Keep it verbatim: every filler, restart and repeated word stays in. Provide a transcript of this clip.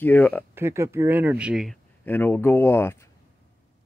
You pick up your energy and it'll go off.